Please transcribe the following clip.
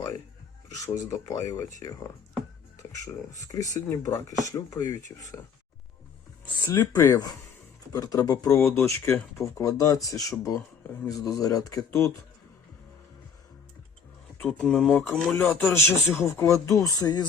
Прийшлось допаювати його. Так що скрізь одні браки шлюпають і все. Сліпив. Тепер треба проводочки повкладати, щоб гніздо зарядки тут. Тут мимо акумулятор, зараз його вкладу, все і.